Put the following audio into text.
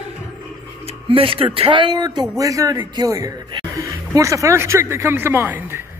Mr. Tyler the Wizard Gillyard. What's the first trick that comes to mind?